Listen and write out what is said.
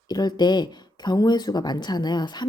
이럴 때 경우의 수가 많잖아요.